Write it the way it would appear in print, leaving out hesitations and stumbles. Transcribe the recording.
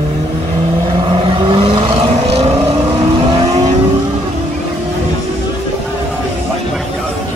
(no speech)